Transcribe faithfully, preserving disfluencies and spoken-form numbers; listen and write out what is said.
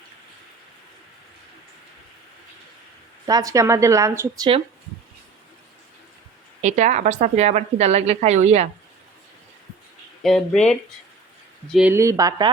তো আজকে আমাদের লাঞ্চ হচ্ছে এটা। আবার সাফিরা আবার খিদা লাগলে খাই ওইয়া bread, jelly, butter.